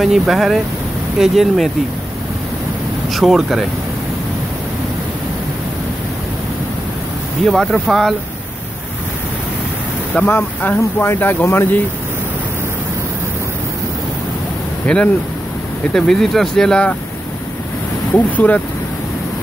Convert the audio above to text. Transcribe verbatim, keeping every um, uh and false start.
वञी बहर एजियन में थी छोड़ करे। हीअ वाटरफॉल तमामु अहम पॉइंट आहे घुमण जी। हिननि हिते विज़िटर्स जे लाइ ख़ूबसूरत।